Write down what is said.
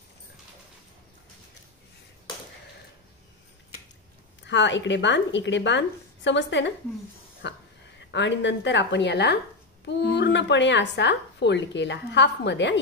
हा इकडे बाण, इकडे बाण, समजतंय ना? हा, आणि नंतर आपण याला पूर्णपणे असा फोल्ड केला हाफ मध्ये.